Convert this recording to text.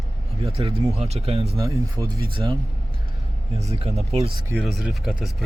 A wiatr dmucha, czekając na info od widza. Języka na polski, rozrywka te sprawy.